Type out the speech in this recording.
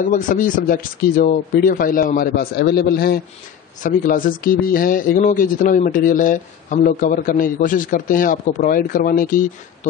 लगभग सभी सब्जेक्ट्स की जो PDF file है हमारे पास अवेलेबल हैं, सभी क्लासेस की भी हैं। इग्नू के जितना भी मटेरियल है हम लोग कवर करने की कोशिश करते हैं आपको प्रोवाइड करवाने की। तो।